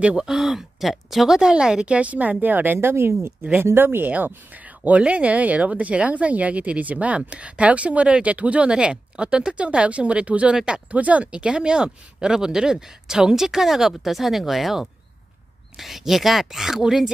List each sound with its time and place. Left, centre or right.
0.0 s speech: centre; by 3.3 s right
3.6 s speech: right
4.8 s speech: right
10.5 s speech: centre
10.9 s speech: right
11.3 s speech: centre